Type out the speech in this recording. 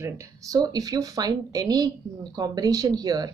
So if you find any combination here,